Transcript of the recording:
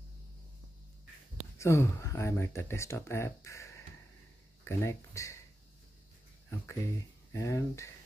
So I'm at the desktop app, connect, okay, and